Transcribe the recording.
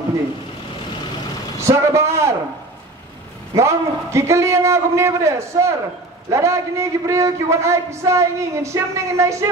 Phi. Sa kaba ar, nga ong ki kylli ïa nga kumne pat de, sir, lada kine ki briew ki wan ai pisa ïa ngi, ngin shim ne ngin nai shim?